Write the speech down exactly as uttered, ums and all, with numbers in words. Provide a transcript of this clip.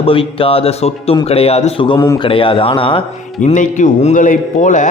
அனுபவிக்காத சொத்தும் கிடையாது, சுகமும் கிடையாது. ஆனால் இன்னைக்கு உங்களைப் போல.